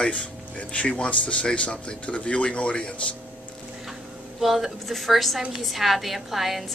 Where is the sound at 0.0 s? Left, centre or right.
Left.